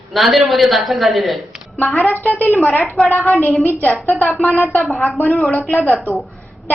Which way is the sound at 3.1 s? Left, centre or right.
Left.